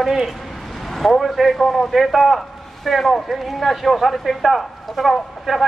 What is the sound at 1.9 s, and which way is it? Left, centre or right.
A man's voice, centre.